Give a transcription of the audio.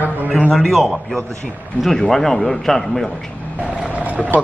就是它料吧比较自信。你这韭花酱，我觉得蘸什么也好吃。这泡。